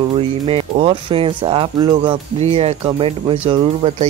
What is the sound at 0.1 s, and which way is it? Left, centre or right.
Speech, right.